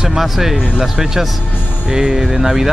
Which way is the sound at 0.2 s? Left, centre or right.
Centre.